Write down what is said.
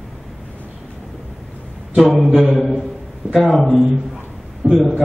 จงเดินก้าวนี้เพื่อ